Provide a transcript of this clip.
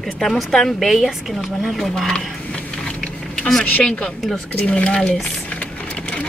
Que estamos tan bellas que nos van a robar. I'm gonna shank 'em. Los criminales.